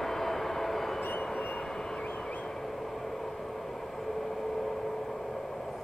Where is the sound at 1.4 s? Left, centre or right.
Left.